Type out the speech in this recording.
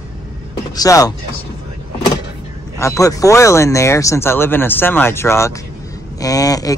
So, I put foil in there since I live in a semi-truck, and it